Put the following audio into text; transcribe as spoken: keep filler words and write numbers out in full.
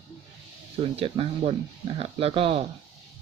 ศูนย์เจ็ด มาข้างบนนะครับ แล้วก็